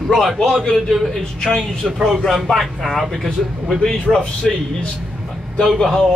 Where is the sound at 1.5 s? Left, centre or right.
Left.